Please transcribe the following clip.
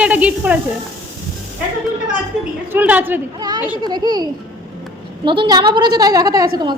এটা গিফট করেছে। চুলটা আঁচড়ে দি। দেখি নতুন জামা পরেছে তাই দেখাতে গেছে তোমাকে।